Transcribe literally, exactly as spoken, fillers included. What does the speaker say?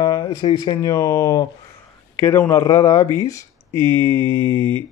Ese diseño que era una rara avis y,